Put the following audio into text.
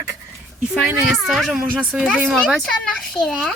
I fajne jest to, że można sobie wyjmować. To na chwilę.